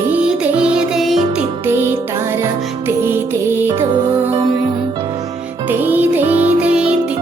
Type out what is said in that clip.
തേ തേ തിത്തേ താര തേ തേ തോം തേ തേ തേ.